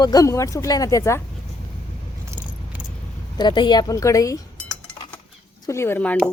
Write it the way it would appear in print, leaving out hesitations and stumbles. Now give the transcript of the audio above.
घमघमाट सुटलाय ना त्याचा. तर आता ही आपण कढई चुलीवर मांडू.